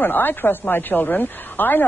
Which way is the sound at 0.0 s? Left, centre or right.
Left.